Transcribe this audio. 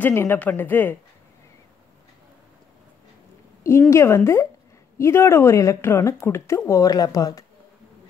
என்ன பண்ணுது? இங்கே வந்து இதோட ஒரு எலக்ட்ரானை கொடுத்து ஓவர்லேப் ஆகுது.